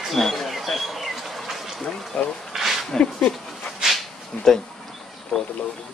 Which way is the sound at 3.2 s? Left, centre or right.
Left.